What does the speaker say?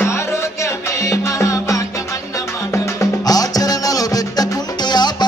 ఆరోగ్యమే మహాభాగ్యమన్న మాటలు. ఆచరణలో పెట్టకుంటే.